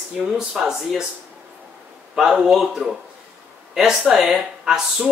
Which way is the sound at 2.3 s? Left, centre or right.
Centre.